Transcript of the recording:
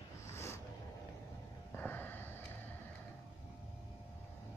(no speech)